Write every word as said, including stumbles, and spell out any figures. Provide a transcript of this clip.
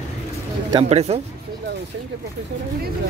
¿Están presos? ¿Usted es la docente, profesora?